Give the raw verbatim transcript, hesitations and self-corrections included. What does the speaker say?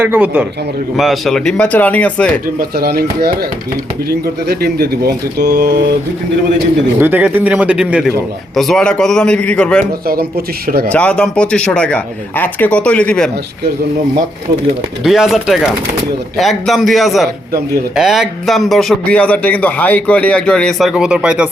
কবুতর। খামারের কবুতর। মাশাআল্লাহ, ডিম বাচ্চা রানিং আছে? ডিম বাচ্চা running pair, breeding করতেছে, ডিম দিয়ে দিব, অন্তত দুই তিন দিনের মধ্যে ডিম দিয়ে দিব। দুই থেকে তিন দিনের মধ্যে ডিম দিয়ে দিব। ইনশাআল্লাহ। তো জোড়াটা কত দামে বিক্রি করবেন? ওটা চা দাম পঁচিশশো টাকা। চা দাম পঁচিশশো টাকা। হ্যাঁ ভাই। আজকে কত হইলে দিবেন? আজকের জন্য মাত্র দুই হাজার টাকা। দুই হাজার টাকা। দুই হাজার টাকা। একদম দুই হাজার। একদম দুই হাজার। একদম দর্শক দুই হাজার টাকা কিন্তু হাই কোয়ালিটি একজন রেসার কবুতর পাইতেছে।